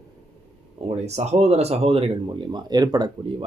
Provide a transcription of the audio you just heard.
உங்களுடைய சகோதர சகோதரிகள் மூலியமாக ஏற்படக்கூடிய.